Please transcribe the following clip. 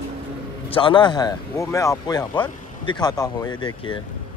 जाना है वो मैं आपको यहाँ पर दिखाता हूँ। ये देखिए।